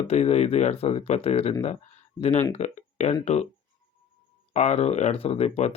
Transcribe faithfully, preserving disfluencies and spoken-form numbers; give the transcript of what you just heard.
ಇಪ್ಪತ್ತೈದು ಐದು ಎರಡು ಸಾವಿರದ ಇಪ್ಪತ್ತೈದರಿಂದ ದಿನಾಂಕ ಎಂಟು ಆರು ಎರಡು ಸಾವಿರದ ಇಪ್ಪತ್ತೈದು.